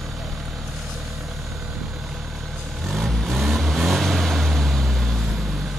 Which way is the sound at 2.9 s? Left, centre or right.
Centre.